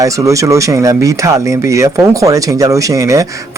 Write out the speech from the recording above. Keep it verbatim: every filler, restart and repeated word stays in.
ဆိုလို့ရှိလို့ရှိရင်လည်းမီးထလင်းပေးတယ်ဖုန်းခေါ်တဲ့ချိန်ကြလို့ရှိရင်လည်း။